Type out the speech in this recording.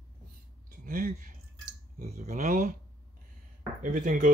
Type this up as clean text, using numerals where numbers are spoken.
It's an egg. There's the vanilla. Everything goes.